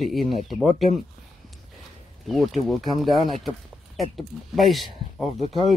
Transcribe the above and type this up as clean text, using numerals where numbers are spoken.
In at the bottom, the water will come down at the base of the cone.